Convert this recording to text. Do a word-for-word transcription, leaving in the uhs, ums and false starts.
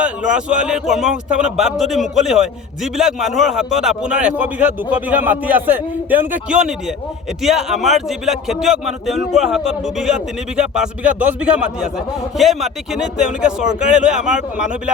ল'ৰা ছোৱালীৰ কৰ্মসংস্থাপনৰ বাট যদি মুকলি হয়, যিবিলাক মানুহৰ হাতত আপোনাৰ এশ বিঘা, দুশ বিঘা মাটি আছে, তেওঁলোকে কিয় নিদিয়ে? এতিয়া আমাৰ যিবিলাক খেতিয়ক মানুহ, তেওঁলোকৰ হাতত দুবিঘা, তিনি বিঘা, পাঁচ বিঘা, দহ বিঘা মাটি আছে। সেই মাটিখিনি তেওঁলোকে চৰকাৰে লৈ আমাৰ মানুহবিলাক।